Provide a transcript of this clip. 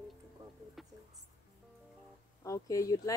We can go about things. Okay, you'd like.